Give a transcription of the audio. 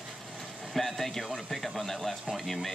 Matt, thank you. I want to pick up on that last point you made.